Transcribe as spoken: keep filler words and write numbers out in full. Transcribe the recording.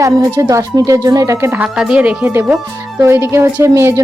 আমি হচ্ছে দশ মিনিটের জন্য এটাকে ঢাকা দিয়ে রেখে দেবো। তো এদিকে হচ্ছে মেয়ের জন্য।